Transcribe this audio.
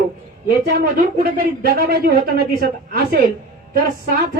याच्यामधून कुठेतरी दगाबाजी होताना दिसत असेल तर 7.